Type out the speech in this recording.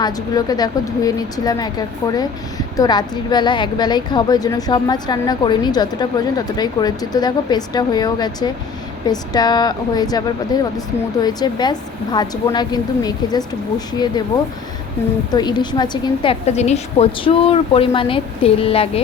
মাছগুলোকে দেখো ধুয়ে নিচ্ছিলাম এক এক করে। তো রাত্রির বেলা একবেলাই খাবো, এই জন্য সব মাছ রান্না করিনি, যতটা প্রয়োজন ততটাই করেছি। তো দেখো পেস্টটা হয়েও গেছে, পেস্টটা হয়ে যাবার পরে কত স্মুথ হয়েছে। ব্যাস ভাজবো না কিন্তু, মেখে জাস্ট বসিয়ে দেবো। তো ইলিশ মাছে কিন্তু একটা জিনিস প্রচুর পরিমাণে তেল লাগে।